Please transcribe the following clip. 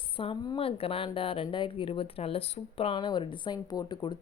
செம்ம கிராண்டாக 2024 சூப்பரான ஒரு டிசைன் போட்டு கொடுத்து.